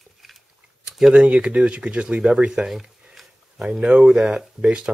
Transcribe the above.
The other thing you could do is you could just leave everything. I know that based